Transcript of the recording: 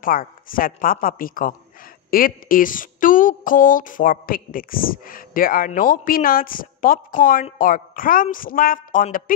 Park, said Papa Peacock. It is too cold for picnics. There are no peanuts, popcorn, or crumbs left on the